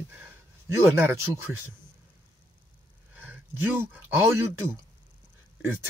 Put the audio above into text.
You are not a true Christian. All you do is